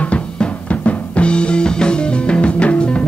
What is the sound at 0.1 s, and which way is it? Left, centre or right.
Music, left.